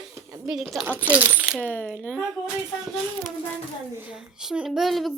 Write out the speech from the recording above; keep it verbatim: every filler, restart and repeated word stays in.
Birlikte atıyoruz şöyle. Kanka, orayı sen düzenleme, onu ben düzenleyeceğim. Şimdi böyle bir